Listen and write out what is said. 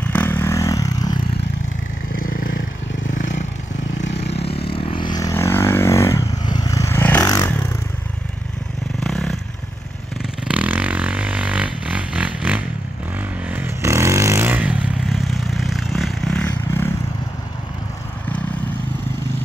(no speech)